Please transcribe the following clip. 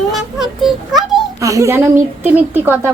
আমি যেন মিথ্যে মিথ্যে কথা।